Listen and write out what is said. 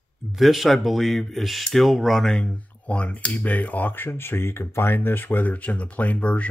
This, I believe, is still running on eBay auction, so you can find this whether it's in the plain version.